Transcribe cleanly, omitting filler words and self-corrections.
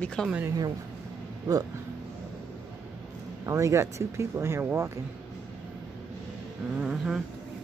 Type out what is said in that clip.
Be coming in here. Look. I only got two people in here walking.